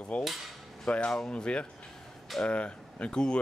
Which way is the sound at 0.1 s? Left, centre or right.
Left.